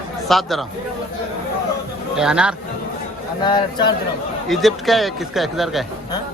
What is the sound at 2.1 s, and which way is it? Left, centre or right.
Speech, centre.